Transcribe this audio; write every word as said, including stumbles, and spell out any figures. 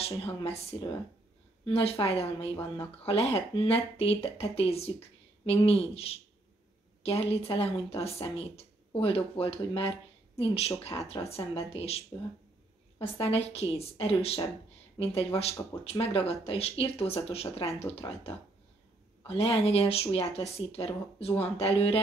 Hang messziről. Nagy fájdalmai vannak, ha lehet, ne tét- tetézzük, még mi is. Gerlice lehunyta a szemét. Boldog volt, hogy már nincs sok hátra a szenvedésből. Aztán egy kéz, erősebb, mint egy vaskapocs, megragadta és irtózatosat rántott rajta. A leány egyensúlyát veszítve zuhant előre,